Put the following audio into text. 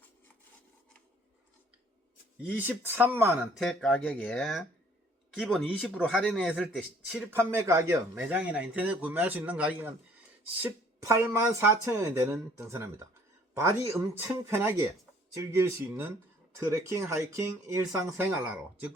23만원 태 가격에 기본 20% 할인했을 때 실판매 가격, 매장이나 인터넷 구매할 수 있는 가격은 18만 4천원이 되는 등산화입니다. 발이 엄청 편하게 즐길 수 있는 트레킹, 하이킹, 일상생활화로, 즉.